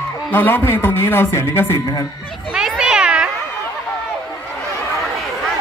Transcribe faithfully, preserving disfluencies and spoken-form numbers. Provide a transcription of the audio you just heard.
เราร้องเพลงตรงนี้เราเสียลิขสิทธิ์ไหมครับ ไม่เสีย